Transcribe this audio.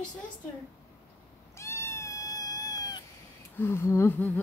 Sister.